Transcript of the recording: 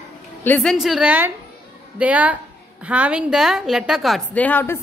Listen children, they are having the letter cards. They have to